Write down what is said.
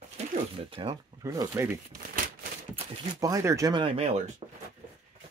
I think it was Midtown. Who knows, maybe. If you buy their Gemini mailers,